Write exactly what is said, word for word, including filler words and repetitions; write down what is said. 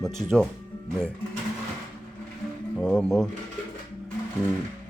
멋지죠? 네. 어, 뭐, 이.